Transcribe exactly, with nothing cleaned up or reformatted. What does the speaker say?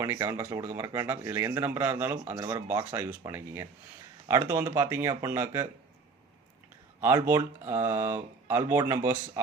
பண்ணி கமெண்ட் பாக்ஸில் கொடுக்க மறக்க வேண்டாம். இதில் எந்த நம்பராக இருந்தாலும் அந்த நம்பரை பாக்ஸாக யூஸ் பண்ணிக்கிங்க. அடுத்து வந்து பார்த்தீங்க அப்படின்னாக்க all board all board numbers.